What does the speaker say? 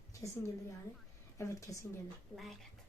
Kesin gelir yani. Evet, kesin gelir. Like.